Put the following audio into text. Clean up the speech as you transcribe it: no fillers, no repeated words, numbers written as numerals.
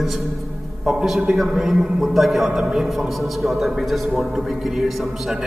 Publicity का main मुद्दा क्या होता है, मेन फंक्शंस क्या होता है? We just want to be create some certain.